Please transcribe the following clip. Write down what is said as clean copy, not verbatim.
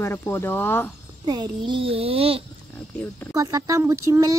வரப்போதோ தெரியலையே. அப்படி விட்டுரு. தட்டாம்பூச்சி மெல்ல.